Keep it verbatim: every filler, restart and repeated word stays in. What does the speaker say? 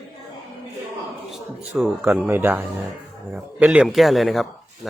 สู้กันไม่ได้นะนะครับ เป็นเหลี่ยมแก้เลยนะครับ